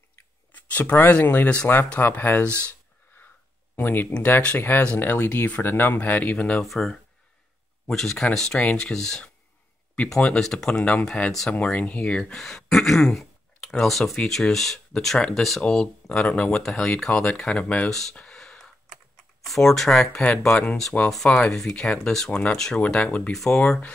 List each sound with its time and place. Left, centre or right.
0.5 s speech: left
3.7 s speech: left
6.6 s speech: centre
15.1 s speech: centre
17.8 s speech: centre
18.1 s a sound: centre
19.4 s speech: centre
21.5 s speech: centre
22.3 s speech: centre
22.8 s speech: centre